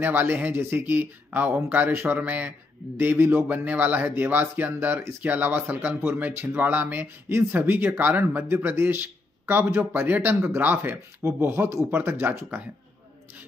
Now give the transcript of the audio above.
वाले हैं, जैसे कि ओमकारेश्वर में देवी लोक बनने वाला है, देवास के अंदर, इसके अलावा सलकनपुर में, छिंदवाड़ा में। इन सभी के कारण मध्य प्रदेश का जो पर्यटन का ग्राफ है वो बहुत ऊपर तक जा चुका है।